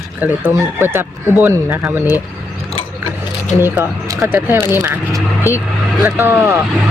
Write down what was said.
ก็เลยต้มก๋วยจั๊บอุบลนะคะ วันนี้ อันนี้ก็จะแทบอันนี้มาพริกแล้วก็